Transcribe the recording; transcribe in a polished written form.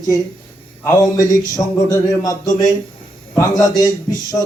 আওয়ামী লীগ সংগঠনের মাধ্যমে বাংলাদেশ বিশ্ব।